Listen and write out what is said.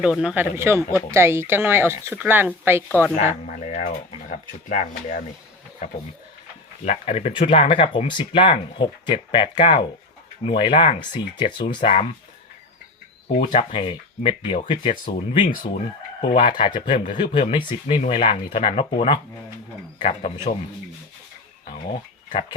โดนเนาะค่ะท่านผู้ชมอดใจอีกจังน้อยเอาชุดล่างไปก่อนค่ะ ล่างมาแล้วนะครับ ชุดล่างมาแล้วนี่ครับผม และอันนี้เป็นชุดล่างนะครับผม10ล่าง6 7 8 9หน่วยล่าง4 7 0 3ปูจับให้เม็ดเดียวคือ70วิ่ง0ปูว่าถ้าจะเพิ่มก็คือเพิ่มใน10ในหน่วยล่างนี่เท่านั้นเนาะปูเนาะ ครับท่านผู้ชม เอาครับ